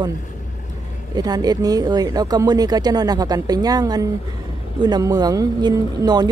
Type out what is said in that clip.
เอ็ดหั้นเอ็ดนี้เอ้ย แล้วก็มื้อนี้ก็จะน้อยนะ พากันไปย่างอันอยู่นำเมือง ยินนอน